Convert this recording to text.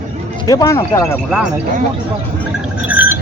हे पहा ना, त्याला काय मग लहान आहे का मोठं पहा.